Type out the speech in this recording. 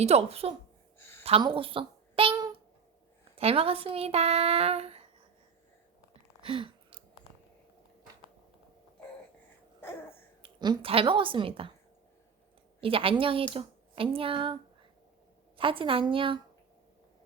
이제 없어. 다 먹었어. 땡! 잘 먹었습니다. 응, 잘 먹었습니다. 이제 안녕 해줘. 안녕. 사진 안녕.